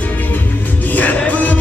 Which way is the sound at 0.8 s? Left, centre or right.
Left.